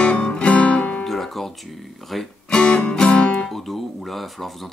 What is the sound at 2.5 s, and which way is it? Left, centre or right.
Music, left.